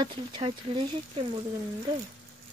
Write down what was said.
잘 들리실지 모르겠는데.